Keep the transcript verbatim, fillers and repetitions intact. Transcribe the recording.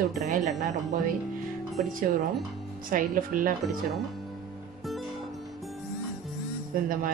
விட்ருங்க, இல்லைன்னா ரொம்பவே பிடிச்சி வரும், சைடில் ஃபுல்லாக பிடிச்சிரும். இந்த மாதிரி.